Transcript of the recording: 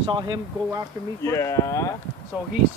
Saw him go after me first. Yeah. So he.